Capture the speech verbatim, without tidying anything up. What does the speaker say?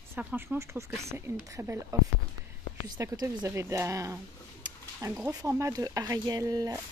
Ça, franchement, je trouve que c'est une très belle offre. Juste à côté, vous avez un, un gros format de Ariel.